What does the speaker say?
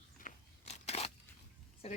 सगळे.